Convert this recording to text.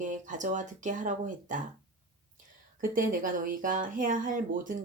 가져와 듣게 하라고 했다. 그때 내가 너희가 해야 할 모든